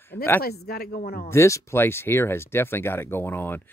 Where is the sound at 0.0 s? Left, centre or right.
Left.